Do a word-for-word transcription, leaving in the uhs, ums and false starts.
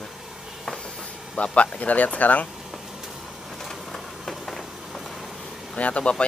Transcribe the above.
Bapak kita lihat sekarang. Ternyata bapak.